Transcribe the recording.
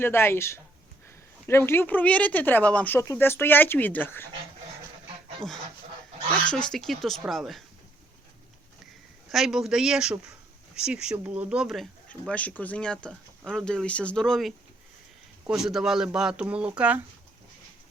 Виглядаєш. Вже в хлів провірити треба вам, що тут де стоять в відрах. О, так що ось такі то справи. Хай Бог дає, щоб всіх все було добре, щоб ваші козенята родилися здорові, кози давали багато молока.